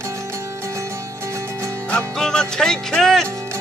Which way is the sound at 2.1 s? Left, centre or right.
Centre.